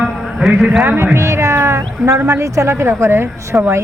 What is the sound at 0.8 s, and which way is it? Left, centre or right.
A woman's voice, right.